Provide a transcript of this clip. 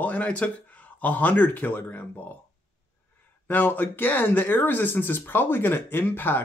And I took a 100 kilogram ball. Now, again, the air resistance is probably going to impact